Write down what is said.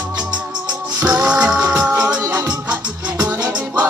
Soy.